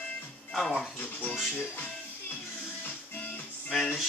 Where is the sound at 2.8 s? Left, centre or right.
Left.